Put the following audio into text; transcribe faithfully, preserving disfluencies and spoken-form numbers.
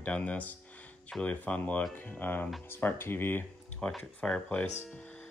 Done this. It's really a fun look. Um, smart T V, electric fireplace.